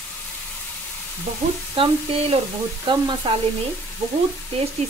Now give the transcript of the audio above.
बहुत कम तेल और बहुत कम मसाले में बहुत टेस्टी।